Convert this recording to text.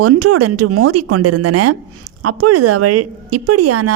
ஒன்றோடொன்று மோதி கொண்டிருந்தன. அப்பொழுது அவள், இப்படியானால்